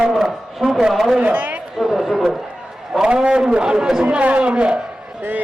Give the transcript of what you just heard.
Super, அழகா, super super. மாடு சும்மா அப்படியே.